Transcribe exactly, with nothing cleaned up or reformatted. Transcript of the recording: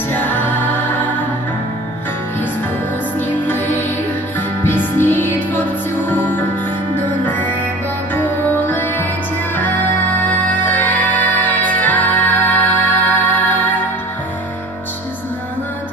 Із вуст німих пісні творцю до неба полетять. Чи знала